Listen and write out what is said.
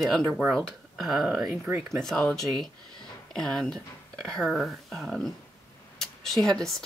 The underworld in Greek mythology, and her she had to